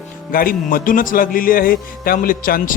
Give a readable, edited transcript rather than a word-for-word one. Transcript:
गाडी मधूनच लागलेली आहे, त्यामुळे चान्सेस.